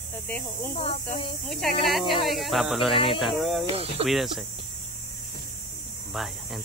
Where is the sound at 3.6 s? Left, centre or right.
Right.